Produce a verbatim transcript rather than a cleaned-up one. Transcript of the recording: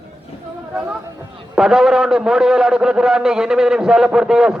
పదవ రౌండ్ మూడు వేల అడుగుల దూరాన్ని ఎనిమిది నిమిషాలు పూర్తి చేసుకున్నారు.